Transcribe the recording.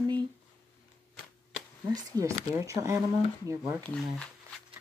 Me. Let's see your spiritual animal you're working with.